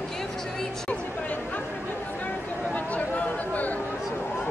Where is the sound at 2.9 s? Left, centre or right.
Left.